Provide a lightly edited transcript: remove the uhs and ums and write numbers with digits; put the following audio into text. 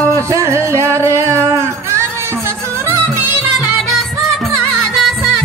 कौशल्या रे।